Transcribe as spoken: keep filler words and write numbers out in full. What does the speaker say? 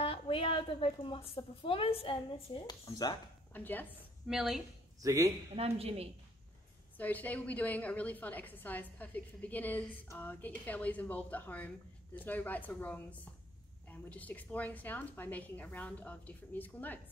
Uh, we are the Vocal Master Performers, and this is... I'm Zach. I'm Jess. Millie. Ziggy. And I'm Jimmy. So today we'll be doing a really fun exercise, perfect for beginners. Uh, get your families involved at home. There's no rights or wrongs, and we're just exploring sound by making a round of different musical notes.